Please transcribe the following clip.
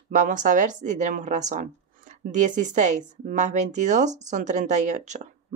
Vamos a ver si tenemos razón. 16 más 22 son 38.